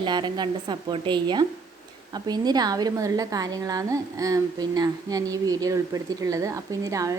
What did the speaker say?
എല്ലാവരും കണ്ട് സപ്പോർട്ട് ചെയ്യുക. അപ്പോൾ ഇന്ന് രാവിലെ മുതലുള്ള കാര്യങ്ങളാണ് പിന്നെ ഞാൻ ഈ വീഡിയോയിൽ ഉൾപ്പെടുത്തിയിട്ടുള്ളത്. അപ്പോൾ ഇന്ന് രാവിലെ.